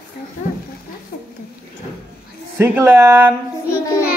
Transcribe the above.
Siglan.